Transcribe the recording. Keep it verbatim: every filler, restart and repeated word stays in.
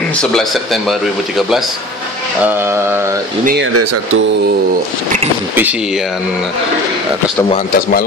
sebelas September dua ribu tiga belas. Uh, ini ada satu P C yang uh, customer hantar semalam.